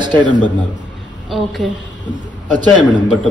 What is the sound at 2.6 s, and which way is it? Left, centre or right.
Speech, centre.